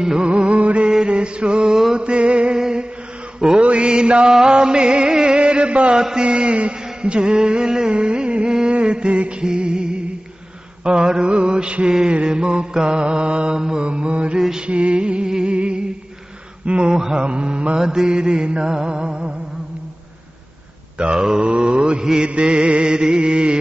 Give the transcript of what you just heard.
নূরের স্রোতে ওই নামের বাতি জেলে দেখি আরশের মোকাম মুর্শিদ মুহাম্মাদের নাম। তাওহীদের।